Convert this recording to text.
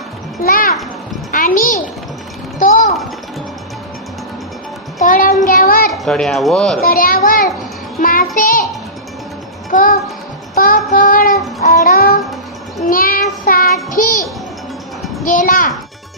आणि तो तळंग्यावर तळ्यावर. तळ्यावर मासे पकडण्यासाठी गेला.